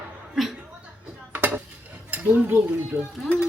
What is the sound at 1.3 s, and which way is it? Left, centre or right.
Cutlery, right.